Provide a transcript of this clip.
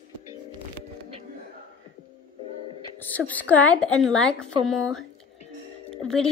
Subscribe and like for more videos.